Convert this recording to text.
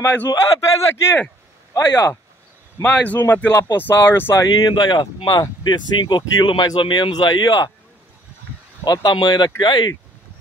Mais um. Ah, traz aqui! Aí, ó. Mais uma Tilapossauro saindo aí, ó. Uma de 5 quilos mais ou menos aí, ó. Olha o tamanho daqui. Aí.